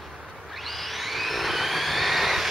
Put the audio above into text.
(no speech)